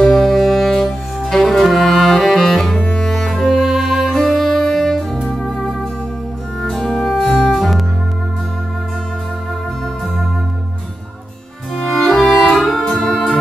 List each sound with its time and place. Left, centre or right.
0.1 s music: centre
4.2 s saxophone: centre
5.3 s music: centre
11.8 s music: centre
12.8 s music: centre